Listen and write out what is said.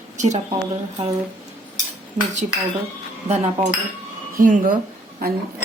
जिरा powder, हळद, मिरची powder, धना पावडर, हिंग आणि.